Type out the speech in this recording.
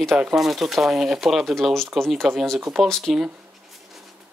I tak, mamy tutaj porady dla użytkownika w języku polskim.